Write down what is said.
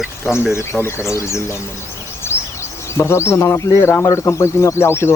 तांबेरे, तालुका राहुरी, जिल्हा अहमदनगर. बरं सर, तुमचं आपले रामा ॲग्रोटेक कंपनी तुम्ही आपले औषध.